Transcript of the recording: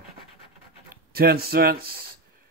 10 cents.